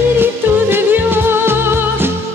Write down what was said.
Espíritu de Dios.